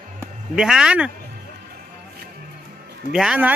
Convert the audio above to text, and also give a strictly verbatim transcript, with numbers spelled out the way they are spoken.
बिहान बिहान है।